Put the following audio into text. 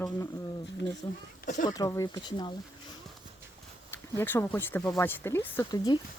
Внизу, з котрого ви починали. Якщо ви хочете побачити ліс, то тоді.